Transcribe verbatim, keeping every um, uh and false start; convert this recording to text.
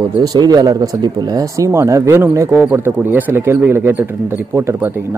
செய்தியாளர்கள் சந்திப்புல சீமானை வேணும்னே கோவப்படுத்தக்கூடிய சில கேள்விகளை கேட்டுட்டு இருந்த ரிப்போர்ட்டர் பார்த்தீங்கன்னா.